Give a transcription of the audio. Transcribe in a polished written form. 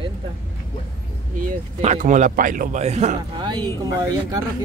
Y este, Ah, como la Pailo, vaya. Ajá, y como habían carros que